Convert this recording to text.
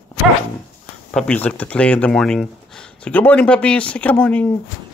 Puppies like to play in the morning. So good morning, puppies. Good morning.